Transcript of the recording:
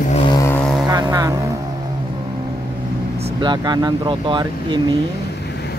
Kanan, sebelah kanan trotoar ini.